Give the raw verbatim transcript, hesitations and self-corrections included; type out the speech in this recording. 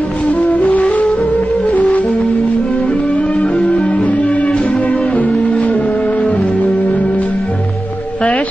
First.